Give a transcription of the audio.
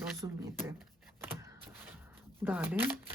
Розуміти. Далі.